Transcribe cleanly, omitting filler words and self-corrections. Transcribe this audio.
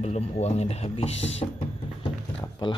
Belum uangnya udah habis. Tak apalah.